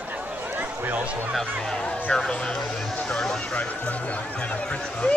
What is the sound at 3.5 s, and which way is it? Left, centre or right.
Speech, left.